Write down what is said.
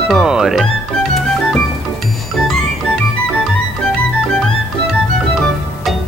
Amore.